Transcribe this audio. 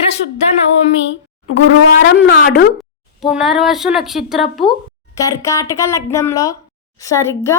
శుద్ధ నవమి గురువారం నాడు పునర్వసు నక్షత్రపు కర్కాటక లగ్నంలో సరిగ్గా.